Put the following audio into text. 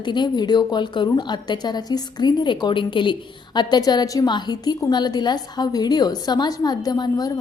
तिने video call करून अत्याचाराची स्क्रीन रेकॉर्डिंग केली. अत्याचाराची माहिती कुणाला दिल्यास हा व्हिडिओ समाज माध्यमांवर.